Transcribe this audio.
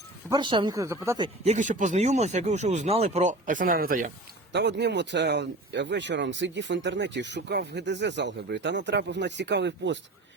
По-перше, я мені хотів запитати, як ви ще познайомилися, як ви вже узнали про Олександра Ратая? Та одним от вечором сидів в інтернеті, шукав ГДЗ з алгебри та натрапив на цікавий пост.